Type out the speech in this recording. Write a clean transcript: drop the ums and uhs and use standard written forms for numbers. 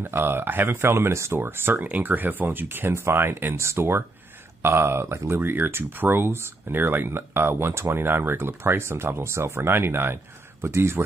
I haven't found them in a store. Certain Anker headphones you can find in store, like Liberty Air 2 Pros, and they're like $129 regular price, sometimes on sale for $99. But these were